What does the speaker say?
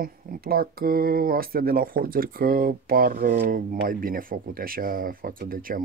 Îmi plac astea de la Holzer că par mai bine făcute așa față de ce am.